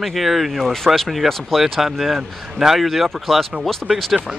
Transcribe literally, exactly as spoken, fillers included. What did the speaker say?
Here, you know, as freshman, you got some playing time then. Now you're the upperclassman. What's the biggest difference?